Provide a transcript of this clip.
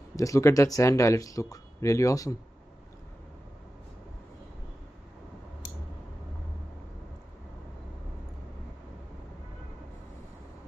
Just look at that sand dial, it's look really awesome.